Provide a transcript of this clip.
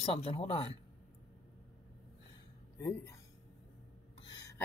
Something. Hold on. Ooh.